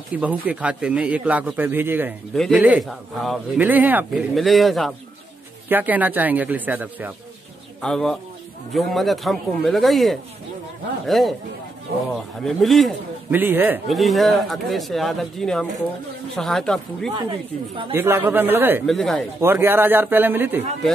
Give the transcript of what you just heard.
आपकी बहू के खाते में 1 लाख रुपए भेजे गए हैं। भेजे। मिले? हाँ, मिले हैं आपके? मिले हैं साहब। क्या कहना चाहेंगे अखिलेश यादव से आप? अब जो मदद हमको मिल गई है वो हमें मिली है। मिली है? मिली है। अखिलेश यादव जी ने हमको सहायता पूरी पूरी की। 1 लाख रुपए मिल गए? मिल गए। और 11,000 पहले मिले थे?